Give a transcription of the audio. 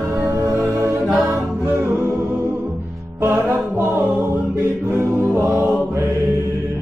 I'm blue, but I won't be blue always.